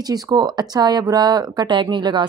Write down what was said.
चीज़ को अच्छा या बुरा का टैग नहीं लगा।